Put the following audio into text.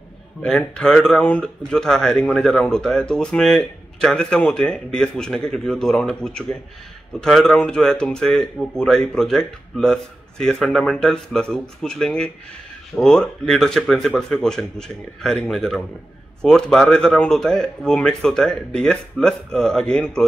And third round जो था hiring manager round होता है, तो उसमें चांसेस कम होते हैं डीएस पूछने के, क्योंकि वो दो राउंड में पूछ चुके हैं। तो थर्ड राउंड जो है तुमसे वो पूरा ही project plus CS fundamentals plus OOPS पूछ लेंगे और लीडरशिप प्रिंसिपल्स पे क्वेश्चन पूछेंगे hiring manager round में। फोर्थ बार रेजर राउंड होता है, वो मिक्स होता है DS plus again.